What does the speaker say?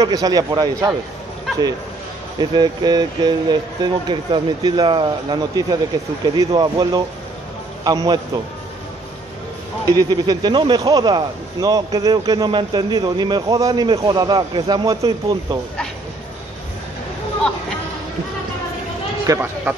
Que salía por ahí, ¿sabes? Sí. Dice que les tengo que transmitir la noticia de que su querido abuelo ha muerto. Y dice Vicente: "No me joda, no, creo que no me ha entendido, ni me joda ni me joda, que se ha muerto y punto". ¿Qué pasa? ¿Está